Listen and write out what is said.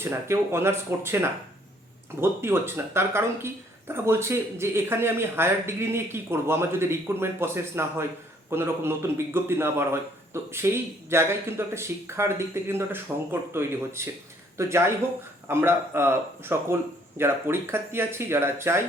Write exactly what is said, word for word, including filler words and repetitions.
না, কেউ অনার্স করছে না, ভর্তি হচ্ছে না। তার কারণ কি? তারা বলছে যে এখানে আমি হায়ার ডিগ্রি নিয়ে কি করব, আমার যদি রিক্রুটমেন্ট প্রসেস না হয়, কোনো রকম নতুন বিজ্ঞপ্তি না বার হয়, তো সেই জায়গায় কিন্তু একটা শিক্ষার দিক থেকে কিন্তু একটা সংকট তৈরি হচ্ছে। তো যাই হোক, আমরা সকল যারা পরীক্ষার্থী আছি, যারা চাই।